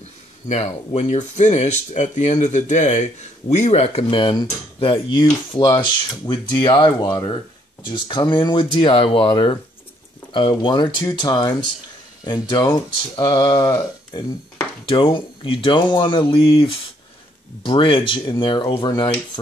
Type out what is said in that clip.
Now, when you're finished at the end of the day, we recommend that you flush with DI water. Just come in with DI water one or two times, and you don't want to leave bridge in there overnight.